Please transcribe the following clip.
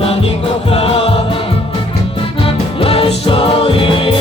Nie kochana, lecz to jej.